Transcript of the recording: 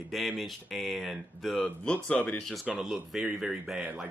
Damaged, and the looks of it is just going to look very, very bad. Like,